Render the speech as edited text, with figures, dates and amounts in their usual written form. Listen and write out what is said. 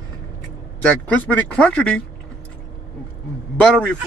That crispity, crunchy, buttery.